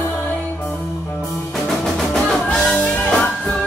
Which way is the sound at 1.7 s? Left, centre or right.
Centre.